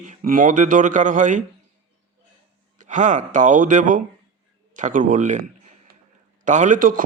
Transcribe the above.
মদে দরকার হয়? হ্যাঁ, তাও দেব। ঠাকুর বললেন, তাহলে তো।